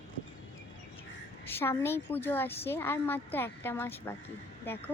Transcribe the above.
সামনেই পুজো আসছে, আর মাত্র একটা মাস বাকি। দেখো।